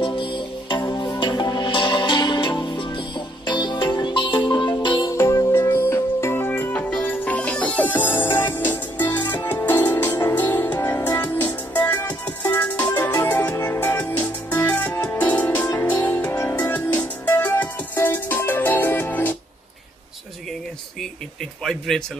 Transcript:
So as you can see, it vibrates a